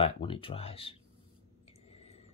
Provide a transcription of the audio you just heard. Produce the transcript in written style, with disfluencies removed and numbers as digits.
When it dries.